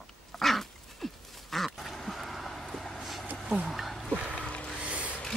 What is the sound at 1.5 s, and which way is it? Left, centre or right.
Duck, centre.